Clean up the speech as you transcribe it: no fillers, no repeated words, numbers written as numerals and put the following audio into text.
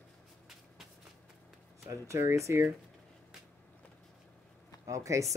Sagittarius here. Okay,